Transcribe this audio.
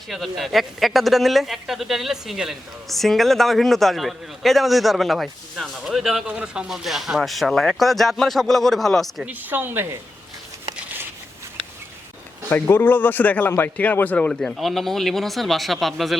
80,000 টাকা। একটা দুটা নিলে? একটা দুটা নিলে সিঙ্গেলে নিতে হবে। সিঙ্গেলে দামে ভিন্নতা আসবে। দামের ভিন্নতা। এই দামে দিতে পারবেন না ভাই? না না, ওই দামে কখনো সম্ভব দেয়া। মাশাআল্লাহ, এক কথা জাত মানে সবগুলো করে ভালো আজকে। নিঃসন্দেহে। ভাই গরুগুলো দর্শক দেখালাম ভাই, ঠিকানা পয়সাটা বলে দিন। আমার নাম মোহাম্মদ লিমন হাসান, বাসা পাবনা জেলা।